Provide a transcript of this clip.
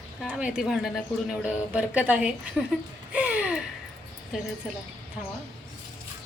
काय माहिती भांड्यांना कुठून एवढं बरकत आहे. तर चला, थांबा.